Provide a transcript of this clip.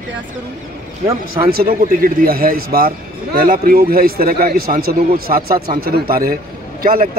प्रयास करूँगी। मैम, सांसदों को टिकट दिया है इस बार, पहला प्रयोग है इस तरह का कि सांसदों को साथ साथ सांसद उतारे हैं, क्या लगता